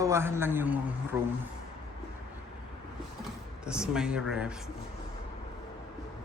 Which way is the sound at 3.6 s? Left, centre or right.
Centre.